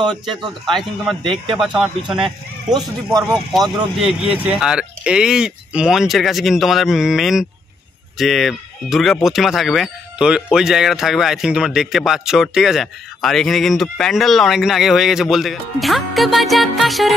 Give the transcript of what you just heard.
হচ্ছে। তো I think তোমরা দেখতে পাচ্ছ আমার পিছনে প্রস্তুতি পর্ব কতদূর অব্দি এগিয়েছে। আর এই মঞ্চের কাছে কিন্তু আমাদের মেন যে দুর্গা প্রতিমা থাকবে, তো ওই জায়গাটা থাকবে, I think তোমরা দেখতে পাচ্ছ, ঠিক আছে। আর এখানে কিন্তু প্যান্ডেল অনেকদিন আগে হয়ে গেছে বলতে গেলে। ঢাক বাজা কাসর।